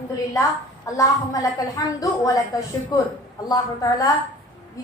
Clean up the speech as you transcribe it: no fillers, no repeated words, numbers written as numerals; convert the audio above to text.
அல்ஹம்துலில்லாஹ். அல்லாஹும்ம லக்கல் ஹம்து வ லக்க ஷுக்குர். அல்லாஹ் தஆலா.